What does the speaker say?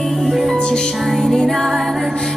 It's your shining armor.